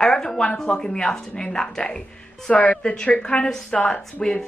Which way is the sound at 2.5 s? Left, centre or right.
Left.